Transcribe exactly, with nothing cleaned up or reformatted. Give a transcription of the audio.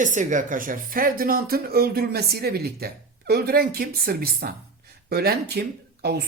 Sevgili arkadaşlar, Ferdinand'ın öldürülmesiyle birlikte. Öldüren kim? Sırbistan. Ölen kim? Avusturya.